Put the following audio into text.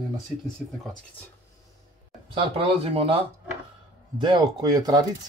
Na sitne, sitne kockice. Sad prelazimo na deo koji je tradicija.